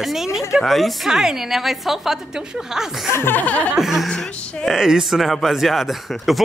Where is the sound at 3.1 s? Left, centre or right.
Left.